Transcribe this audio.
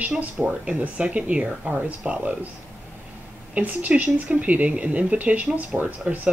Sport in the second year are as follows. Institutions competing in invitational sports are